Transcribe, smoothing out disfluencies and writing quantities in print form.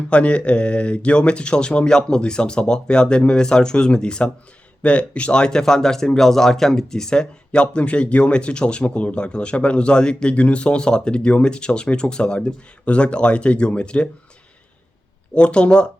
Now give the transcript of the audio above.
Hani geometri çalışmamı yapmadıysam sabah veya deneme vesaire çözmediysem ve işte AYT fen derslerim biraz da erken bittiyse yaptığım şey geometri çalışmak olurdu arkadaşlar. Ben özellikle günün son saatleri geometri çalışmayı çok severdim. Özellikle AYT geometri. Ortalama